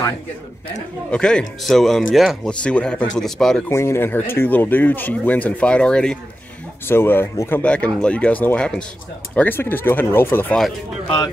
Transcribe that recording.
Okay, so yeah, let's see what happens with the Spider Queen and her two little dudes. She wins in fight already. So we'll come back and let you guys know what happens. Or I guess we can just go ahead and roll for the fight.